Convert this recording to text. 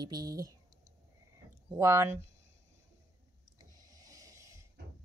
B1.